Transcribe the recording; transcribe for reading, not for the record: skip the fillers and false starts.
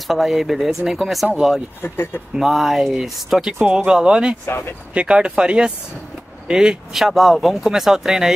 Falar e aí, beleza, e nem começar um vlog. Mas tô aqui com o Hugo Laloni, Salve. Ricardo Farias e Chabal. Vamos começar o treino aí.